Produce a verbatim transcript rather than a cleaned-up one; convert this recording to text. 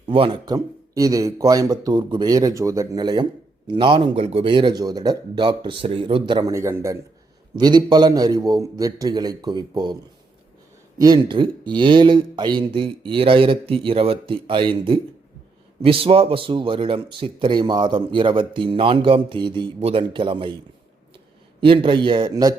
வணக்கம். இது கோயம்புத்தூர் குபேர ஜோதிட நிலையம். நான் உங்கள் குபேர ஜோதிடர் டாக்டர் ஸ்ரீ ருத்ரமணிகண்டன். விதிப்பலன் அறிவோம், வெற்றிகளை குவிப்போம். இன்று ஏழு ஐந்து ஈராயிரத்தி இருபத்தி ஐந்து, விஸ்வாவசு வருடம் சித்திரை மாதம் இருபத்தி நான்காம் தேதி புதன்கிழமை. இன்றைய.